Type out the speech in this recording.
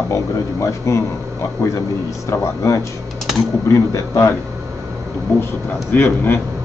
Rabão grande demais, com uma coisa meio extravagante, encobrindo o detalhe do bolso traseiro, né?